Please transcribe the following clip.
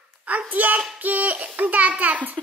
Und jetzt geht und da.